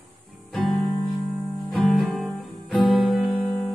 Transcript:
(no speech)